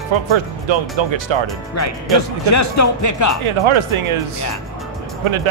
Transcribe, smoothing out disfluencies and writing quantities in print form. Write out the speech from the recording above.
First, don't get started. Right. Just don't pick up. Yeah, the hardest thing is putting it